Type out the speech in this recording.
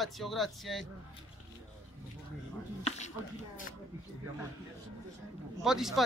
Grazie, grazie. Un po' di spazio.